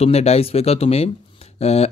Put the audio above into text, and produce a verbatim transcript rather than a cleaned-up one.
तुमने डाइस फेंका, तुम्हें।